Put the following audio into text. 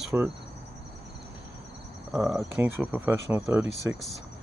Kingsford Professional 36.